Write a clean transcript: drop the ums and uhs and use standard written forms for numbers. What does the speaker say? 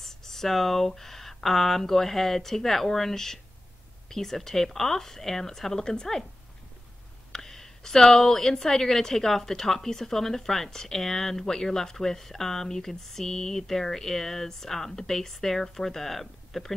So go ahead, take that orange piece of tape off, and let's have a look inside. So inside you're going to take off the top piece of foam in the front, and what you're left with, you can see there is the base there for the